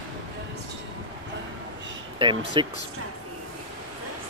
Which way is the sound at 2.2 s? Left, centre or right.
Centre.